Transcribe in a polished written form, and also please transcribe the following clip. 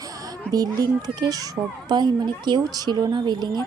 Building থেকে সবাই, মানে কেউ ছিল না বিল্ডিংয়ে।